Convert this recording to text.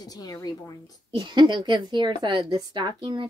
Tina Reborns. Yeah, because here's the stocking that